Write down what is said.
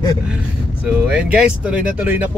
So, ayun guys, tuloy na tuloy na po.